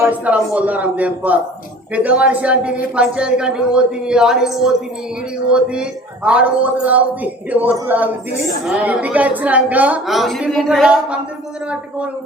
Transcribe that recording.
మొదలం దెంప. పెద్ద మనిషి అంటివి, పంచాయతీ కంటే పోతివి, ఆడికి పోతివి, ఈడికి పోతివి, ఆడు పోతు తాగుతి, ఈడి పోతు తాగుతి. ఇంటికి వచ్చినాక ఇంటి ముందర పందిరి ముందర పట్టుకొని.